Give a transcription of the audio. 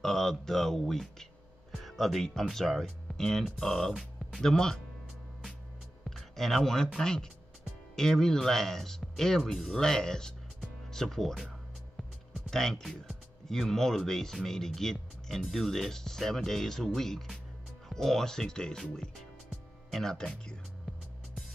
Of the week. End of the month. And I want to thank every last supporter. Thank you. You motivates me to get and do this 7 days a week or 6 days a week. And I thank you.